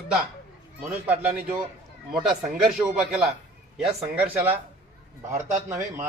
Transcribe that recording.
सुद्धा मनोज पाटलांनी जो मोठा संघर्ष उभा केला, या संघर्षाला भारतात नव्हे.